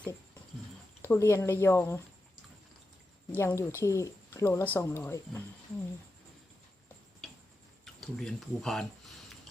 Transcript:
ทุเรียนระยอง ยังอยู่ที่โลละ200 ทุเรียนภูพาน